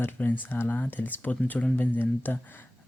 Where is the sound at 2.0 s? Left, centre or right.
Left.